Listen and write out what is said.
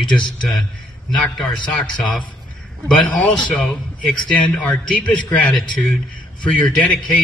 You just knocked our socks off, but also extend our deepest gratitude for your dedication.